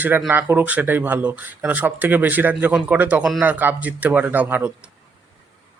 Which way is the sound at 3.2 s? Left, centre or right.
Centre.